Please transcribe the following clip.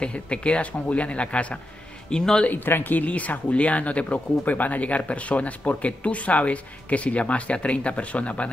Te quedas con Julián en la casa y tranquiliza a Julián, no te preocupes, van a llegar personas, porque tú sabes que si llamaste a 30 personas van a